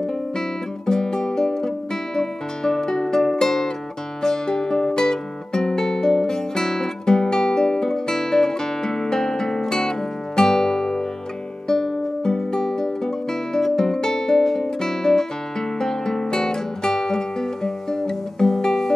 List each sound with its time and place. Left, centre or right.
0.0 s music: left
4.2 s music: left
16.9 s guitar: centre